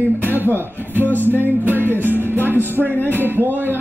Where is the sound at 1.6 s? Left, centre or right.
Right.